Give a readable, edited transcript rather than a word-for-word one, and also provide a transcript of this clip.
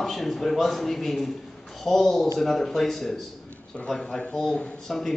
Options, but it was leaving holes in other places. Sort of like if I pulled something